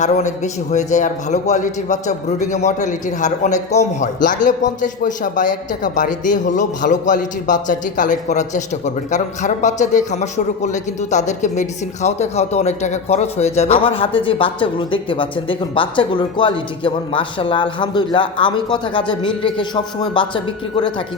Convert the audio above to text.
আরো অনেক বেশি হয়ে যায়, আর ভালো কোয়ালিটির বাচ্চা ব্রুডিং এ মর্টালিটির হার অনেক কম হয়। লাগলে 50 পয়সা বা 1 টাকা বাড়ি দিয়ে হলেও ভালো কোয়ালিটির বাচ্চাটি কালেক্ট করার চেষ্টা করবেন, কারণ খারাপ বাচ্চা দিয়ে খামার শুরু করলে কিন্তু তাদেরকে মেডিসিন খাওয়াতে খাওয়াতে অনেক টাকা খরচ হয়ে যাবে। আমার হাতে যে বাচ্চাগুলো দেখতে পাচ্ছেন, দেখুন বাচ্চাগুলোর কোয়ালিটি কেমন, মাশাআল্লাহ আলহামদুলিল্লাহ। আমি কথা কাজে মিল রেখে সবসময় বাচ্চা বিক্রি করে থাকি।